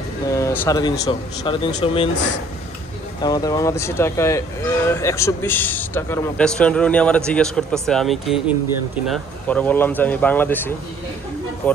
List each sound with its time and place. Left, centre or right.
0.3 s speech: centre
3.2 s speech: centre